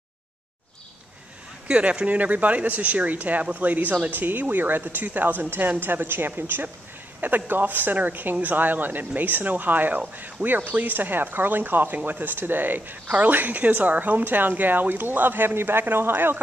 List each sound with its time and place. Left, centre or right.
1.7 s speech: right